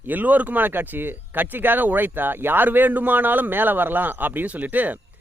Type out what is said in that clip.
எல்லோருக்குமான கட்சி, கட்சிக்காக உழைத்தா யார் வேண்டுமானாலும் மேலே வரலாம் அப்படின்னு சொல்லிட்டு.